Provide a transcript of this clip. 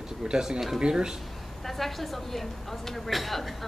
We're testing on computers? That's actually something I was going to bring up.